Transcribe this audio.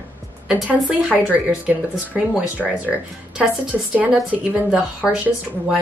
Intensely hydrate your skin with this cream moisturizer, tested to stand up to even the harshest